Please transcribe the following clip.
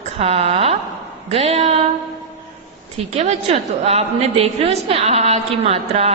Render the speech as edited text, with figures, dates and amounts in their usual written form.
खा गया। ठीक है बच्चों, तो आपने देख रहे हो इसमें आ की मात्रा।